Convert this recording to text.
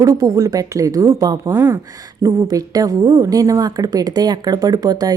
ఎప్పుడు పువ్వులు పెట్టలేదు పాపం, నువ్వు పెట్టావు, నేను అక్కడ పెడితే ఎక్కడ పడిపోతాయి.